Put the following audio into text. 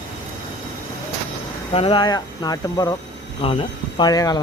തനതായ നാട്ടിൻപുറം ആണ്, പഴയകാല.